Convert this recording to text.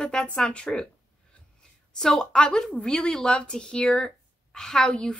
That's not true. So I would really love to hear how you